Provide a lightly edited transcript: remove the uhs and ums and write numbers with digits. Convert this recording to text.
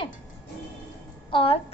है। और।